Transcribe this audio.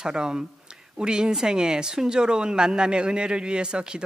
처럼 우리 인생의 순조로운 만남의 은혜를 위해서 기도.